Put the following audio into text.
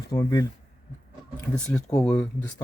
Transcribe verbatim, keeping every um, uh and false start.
Автомобіль відслідковує дистанцію.